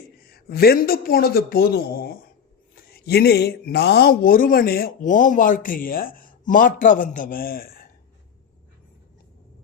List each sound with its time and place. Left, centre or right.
0.2 s a man's voice: left